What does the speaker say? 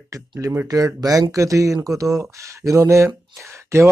Limited bank थी, इनको तो इन्होंने केवल।